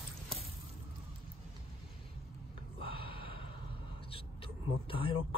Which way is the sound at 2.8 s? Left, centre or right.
Left.